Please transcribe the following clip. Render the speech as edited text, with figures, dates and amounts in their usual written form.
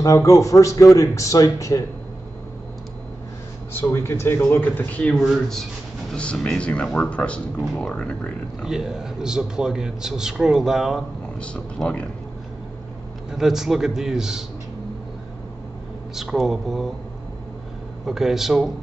Now go to SiteKit. So we can take a look at the keywords. This is amazing that WordPress and Google are integrated now. Yeah, this is a plugin. So scroll down. Oh, this is a plugin. And let's look at these. Scroll up a little. Okay, so